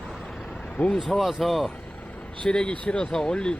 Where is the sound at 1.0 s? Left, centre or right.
Centre.